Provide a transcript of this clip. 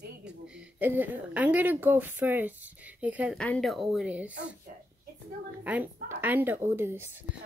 I'm gonna go first because I'm the oldest. I'm the oldest.